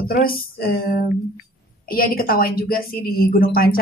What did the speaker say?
Terus ya diketawain juga sih di Gunung Pancar.